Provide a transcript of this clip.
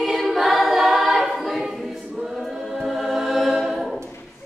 My life with his words.